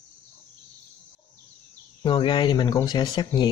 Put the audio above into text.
Ngò gai thì mình cũng sẽ xắt nhuyễn.